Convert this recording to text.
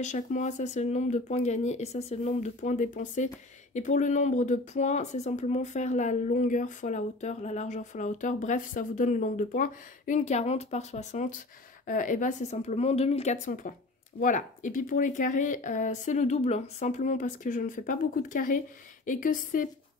Chaque mois, ça c'est le nombre de points gagnés et ça c'est le nombre de points dépensés. Et pour le nombre de points, c'est simplement faire la longueur fois la hauteur, la largeur fois la hauteur. Bref, ça vous donne le nombre de points. Une 40 par 60, et ben c'est simplement 2400 points. Voilà. Et puis pour les carrés, c'est le double, simplement parce que je ne fais pas beaucoup de carrés et que c'est